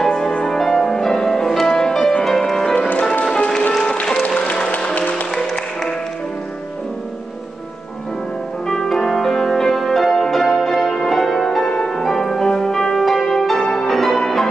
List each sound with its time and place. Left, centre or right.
0.5 s music: centre
3.0 s music: left
3.7 s music: centre; by 5.1 s left
5.1 s music: centre
8.6 s music: centre
11.6 s music: centre